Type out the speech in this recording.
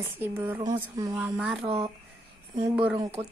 Si burung semua maro. Ini burung.